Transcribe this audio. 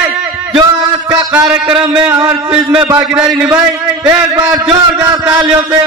जो आज का कार्यक्रम में हर चीज में भागीदारी निभाई। एक बार जोरदार तालियों से।